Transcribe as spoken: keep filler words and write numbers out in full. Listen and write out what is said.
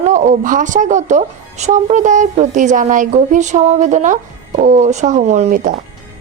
ও ভাষাগত সম্প্রদায়ের প্রতি জানাই গভীর সমবেদনা ও সহমর্মিতা।